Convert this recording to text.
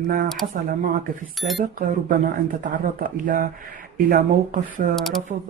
ما حصل معك في السابق. ربما أنت تعرضت إلى موقف رفض.